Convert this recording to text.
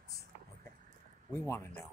Okay. We want to know.